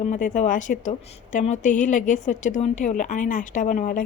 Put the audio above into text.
मग त्याचा वास येतो, त्यामुळे तेही लगेच स्वच्छ धुवून ठेवलं आणि नाश्ता बनवायला.